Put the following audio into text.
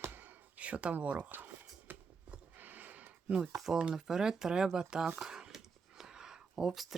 Що там ворог? Ну, повний вперед, треба так. Обстріл.